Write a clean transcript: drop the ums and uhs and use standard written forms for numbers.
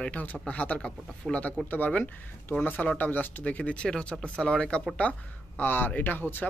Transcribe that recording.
এটা হচ্ছে আপনার হাতার কাপড়টা, ফুল হাতা করতে পারবেন। তো ওড়না সালোয়ারটা আমি জাস্ট দেখিয়ে দিচ্ছি। এটা হচ্ছে আপনার সালোয়ারের কাপড়টা, আর এটা হচ্ছে।